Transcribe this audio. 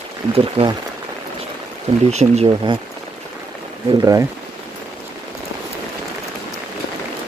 इधर का कंडीशन जो है मिल रहा है।